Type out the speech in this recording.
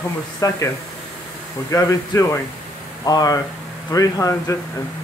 October 2nd, we're gonna be doing our 300.